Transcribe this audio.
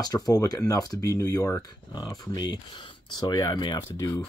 Claustrophobic enough to be New York for me. So yeah, I may have to do